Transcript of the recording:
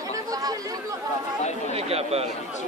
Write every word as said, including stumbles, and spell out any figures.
Eikä päälle.